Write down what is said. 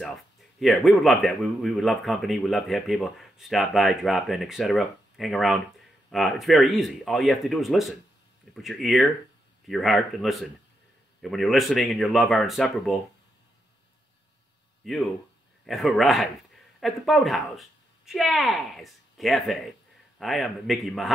Here, we would love that. We would love company. We love to have people stop by, drop in, etc., hang around. It's very easy. All you have to do is listen. You put your ear to your heart and listen. And when you're listening and your love are inseparable, you have arrived at the Boathouse Jazz Cafe. I am Mickey Mahoney.